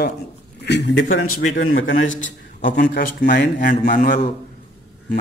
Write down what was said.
Difference between mechanized open cast mine and manual.